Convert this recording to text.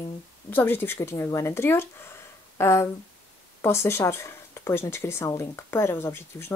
Dos objetivos que eu tinha do ano anterior. Posso deixar depois na descrição o link para os objetivos do